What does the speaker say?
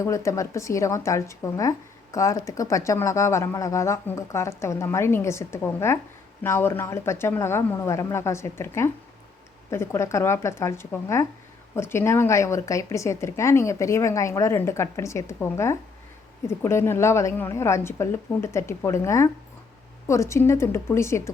உளுத்தம் பருப்பு, சீரகம் தாளிச்சிக்கோங்க. காரத்துக்கு பச்சை மிளகா, வரமிளகா தான் உங்கள் காரத்தை தகுந்த மாதிரி நீங்கள் சேர்த்துக்கோங்க. நான் ஒரு 4 பச்சை மிளகா, 3 வரமிளகா சேர்த்துருக்கேன். இப்போ இது கூட கருவேப்பிலை தாளிச்சிக்கோங்க. ஒரு சின்ன வெங்காயம் ஒரு கைப்பிடி சேர்த்துருக்கேன். நீங்கள் பெரிய வெங்காயம் கூட 2 கட் பண்ணி சேர்த்துக்கோங்க. இது கூட நல்லா வதங்கினோடனே ஒரு 5 பல் பூண்டு தட்டி போடுங்க. ஒரு சின்ன துண்டு புளி சேர்த்து.